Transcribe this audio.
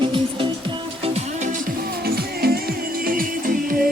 (no speech)